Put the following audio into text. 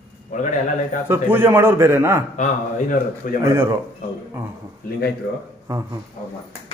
ಒಳಗಡೆ ಎಲ್ಲ light. Sir, ಪೂಜೆ ಮಾಡೋರು ಬೇರೆನಾ? ಹಾಂ, 500 ಪೂಜೆ. 500. ಹೌದು. ಹಾಂ ಹಾಂ. ಲಿಂಗಾಯತರು. ಹಾಂ ಹಾಂ. ಅವ್ರು ಮಾಡ್ತಾರೆ.